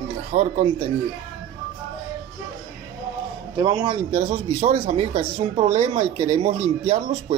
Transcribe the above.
Mejor contenido. Entonces vamos a limpiar esos visores, amigos, que ese es un problema y queremos limpiarlos, pues.